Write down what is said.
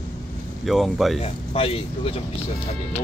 여왕바위. 예, 바위 그거 좀 비싸 가격.